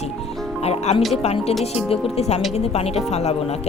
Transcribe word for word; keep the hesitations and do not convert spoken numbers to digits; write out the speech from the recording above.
আর আমি যে পানিটা দিয়ে সিদ্ধ করতেছি, আমি কিন্তু পানিটা ফালাবো না।